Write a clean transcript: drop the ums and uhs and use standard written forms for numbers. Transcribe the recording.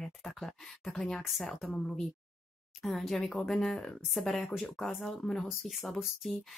Takhle nějak se o tom mluví. Jeremy Corbyn se bere jako, že ukázal mnoho svých slabostí.